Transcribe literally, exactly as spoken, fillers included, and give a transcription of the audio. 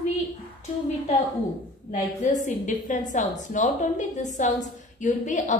V, two vita U, like this in different sounds. Not only this sounds, you will be